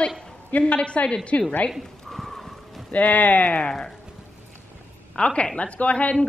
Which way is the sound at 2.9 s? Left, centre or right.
Left.